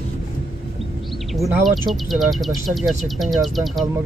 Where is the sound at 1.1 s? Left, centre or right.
Centre.